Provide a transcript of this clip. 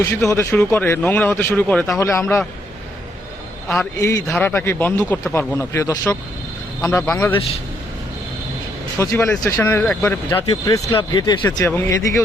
দূষিত হতে শুরু করে, নোংরা হতে শুরু করে, তাহলে আমরা আর এই ধারাটাকে বন্ধ করতে পারবো না। প্রিয় দর্শক, আমরা বাংলাদেশ সচিবালয় স্টেশনের একবারে জাতীয় প্রেস ক্লাব গেটে এসেছি এবং এদিকেও।